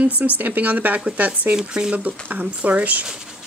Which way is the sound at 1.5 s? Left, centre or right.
Centre.